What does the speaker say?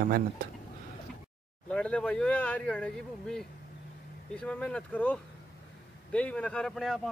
मेहनत। लाडले भाइयों, ये हरियाणा की भूमि, इसमें मेहनत करो, देही में निखार अपने आप।